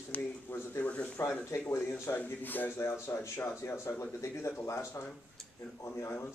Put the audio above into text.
To me was that they were just trying to take away the inside and give you guys the outside shots, the outside look. Did they do that the last time on the island?